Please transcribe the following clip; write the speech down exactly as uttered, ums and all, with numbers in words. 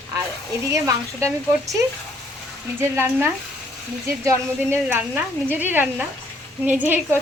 আর এদিকে মাংসটা আমি করছি, নিজের রান্না, নিজের জন্মদিনের রান্না, নিজেরই রান্না নিজেই।